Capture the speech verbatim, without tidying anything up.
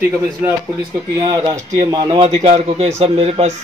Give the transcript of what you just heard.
Commissioner police को किया, राष्ट्रीय मानवाधिकार को किया, सब मेरे पास।